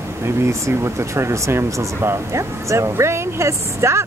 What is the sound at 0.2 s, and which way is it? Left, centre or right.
Speech, right.